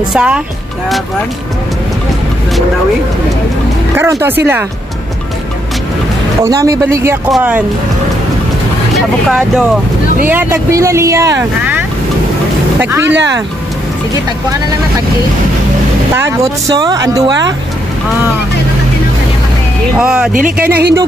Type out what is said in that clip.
Sa? Sa kwan? Sa Mandaue? Karon to sila. Og nami baligya kuan. Avocado. Lia, tagpila Lia? Ha? Tagpila. Sige, tagkuan na lang na tag 8. Tag 8 ang duwa. Oh. Oh, dili kay na hinog.